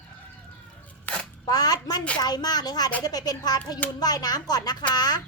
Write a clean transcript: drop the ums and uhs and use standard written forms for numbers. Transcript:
ปาดมั่นใจมากเลยค่ะ เดี๋ยวจะไปเป็นพาพยูนว่ายน้ำก่อนนะคะ